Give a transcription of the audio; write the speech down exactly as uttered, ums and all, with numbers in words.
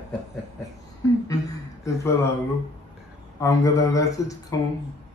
It's whatever. I'm gonna let it come.